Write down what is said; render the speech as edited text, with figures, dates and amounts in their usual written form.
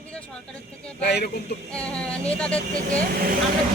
সরকারের থেকে বা না, এরকম তো হ্যাঁ, নেতাদের থেকে আমরা।